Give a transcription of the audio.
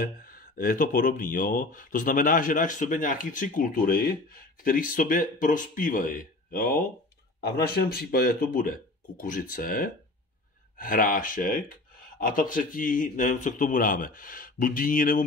Je to podobný, jo. To znamená, že dáš sobě nějaký tři kultury, které sobě prospívají, jo. A v našem případě to bude kukuřice, hrášek a ta třetí, nevím, co k tomu dáme. Buď dýni nebo